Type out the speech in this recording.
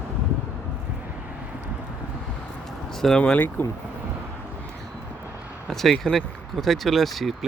আসসালামু আলাইকুম। আচ্ছা, এখানে কোথায় চলে আসছি?